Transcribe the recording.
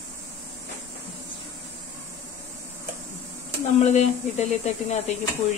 നമ്മളിത് ഇഡലി തട്ടിനകത്തേക്ക്.